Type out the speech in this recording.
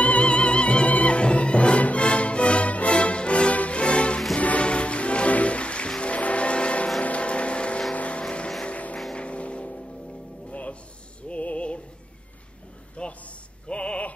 Позор, тоска.